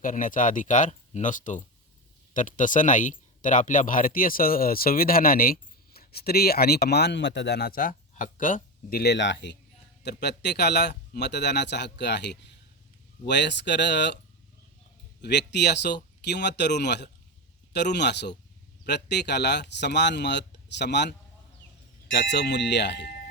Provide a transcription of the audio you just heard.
करण्याचा अधिकार नसतो. तर तसं नाही, तर आपल्या भारतीय संविधानाने स्त्री आणि समान मतदानाचा हक्क दिलेला आहे. तर प्रत्येकाला मतदानाचा हक्क आहे. वयस्कर व्यक्ती असो किंवा तरुण असो, प्रत्येकाला समान मत, समान त्याचं मूल्य आहे.